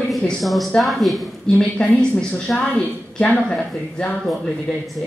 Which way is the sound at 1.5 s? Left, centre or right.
Left.